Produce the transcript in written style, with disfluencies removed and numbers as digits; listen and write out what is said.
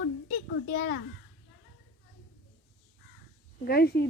കുട്ടികളാണ്. ഗൈസ്.